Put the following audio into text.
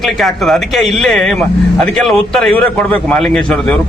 ಆಗ್ತದೆ. ಅದಕ್ಕೆ ಇಲ್ಲೇ ಅದಕ್ಕೆಲ್ಲ ಉತ್ತರ ಇವರೇ ಕೊಡಬೇಕು, ಮಹಾಲಿಂಗೇಶ್ವರ ದೇವರು.